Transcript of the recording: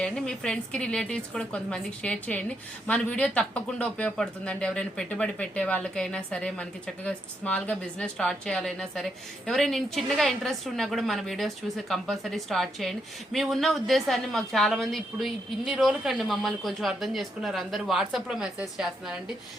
మీ ఫ్రెండ్స్కి, రిలేటివ్స్ కూడా కొంతమందికి షేర్ చేయండి. మన వీడియో తప్పకుండా ఉపయోగపడుతుందండి. ఎవరైనా పెట్టుబడి పెట్టే వాళ్ళకైనా సరే, మనకి చక్కగా స్మాల్గా బిజినెస్ స్టార్ట్ చేయాలైనా సరే, ఎవరైనా చిన్నగా ఇంట్రెస్ట్ ఉన్నా కూడా మన వీడియోస్ చూసి కంపల్సరీ స్టార్ట్ చేయండి. మీ ఉన్న ఉద్దేశాన్ని మాకు చాలామంది ఇప్పుడు ఇన్ని రోజులకండి మమ్మల్ని కొంచెం అర్థం చేసుకున్నారు. అందరూ వాట్సాప్లో మెసేజ్ చేస్తున్నారండి.